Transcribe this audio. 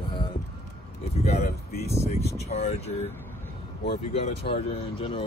If you got a V6 Charger, or if you got a Charger in general.